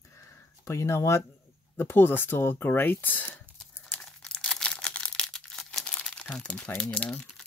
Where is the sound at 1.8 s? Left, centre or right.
Left.